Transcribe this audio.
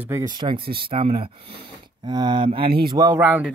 His biggest strength is stamina. And he's well-rounded.